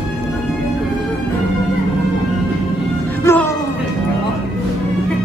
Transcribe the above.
No!